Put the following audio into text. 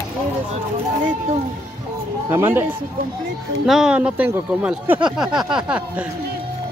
Lleve su completo. ¿Amande? Lleve su completo. No, no tengo comal.